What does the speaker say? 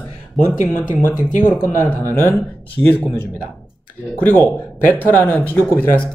먼띵, 먼띵, 먼띵, 띵으로 끝나는 단어는 뒤에서 꾸며줍니다. 예. 그리고 better라는 비교급이.